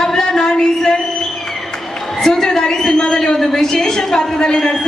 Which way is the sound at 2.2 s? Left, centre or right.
Centre.